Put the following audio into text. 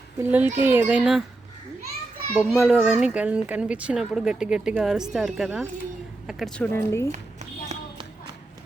పిల్లలకి ఏదైనా బొమ్మలు అవన్నీ కనిపించినప్పుడు గట్టి గట్టిగా అరుస్తారు కదా, అక్కడ చూడండి.